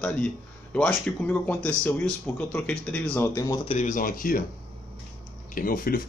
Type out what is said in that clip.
Tá ali. Eu acho que comigo aconteceu isso porque eu troquei de televisão. Eu tenho uma outra televisão aqui, que meu filho